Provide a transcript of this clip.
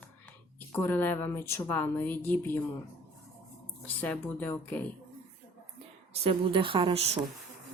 І королева мечова, ми відіб'ємо. Все буде окей. Все буде хорошо.